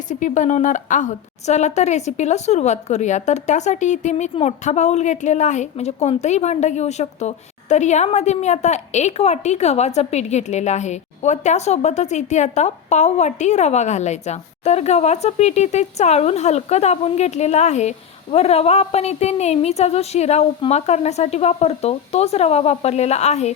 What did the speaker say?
Recipe बनवणार आहोत. चला तर रेसिपीला सुरुवात करूया. तर त्यासाठी इथे मी एक मोठा बाऊल घेतलेला आहे, म्हणजे कोणतंही भांडं घेऊ शकतो. तर यामध्ये मी आता एक वाटी गव्हाचं पीठ घेतलेलं आहे व त्यासोबतच इथे आता पाव वाटी रवा घालायचा. तर गव्हाचं पीठ इथे चाळून हलकं दाबून घेतलेलं आहे व रवा आपण इथे नेहमीचा जो शिरा उपमा करण्यासाठी वापरतो तोच रवा वापरलेला आहे.